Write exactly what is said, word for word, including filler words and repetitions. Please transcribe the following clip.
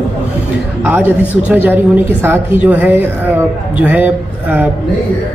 आज अधिसूचना जारी होने के साथ ही जो है जो है।